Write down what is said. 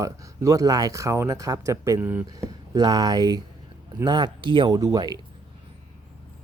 ลวดลายเขานะครับจะเป็น ลาย หน้าเกี้ยวด้วย